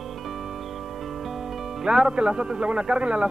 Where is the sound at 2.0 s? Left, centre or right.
Right.